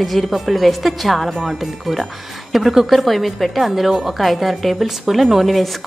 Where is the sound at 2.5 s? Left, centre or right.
Centre.